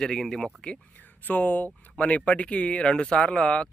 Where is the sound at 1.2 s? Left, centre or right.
Left.